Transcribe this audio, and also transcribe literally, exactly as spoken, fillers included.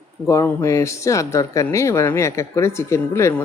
গরম হয়ে এসছে, আর দরকার নেই। এবার আমি এক এক করে চিকেনগুলো এর মধ্যে।